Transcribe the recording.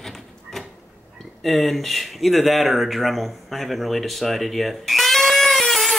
And either that or a Dremel. I haven't really decided yet.